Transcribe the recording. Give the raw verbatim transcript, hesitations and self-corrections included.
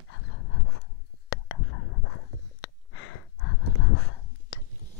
Effervescent, effervescent, effervescent.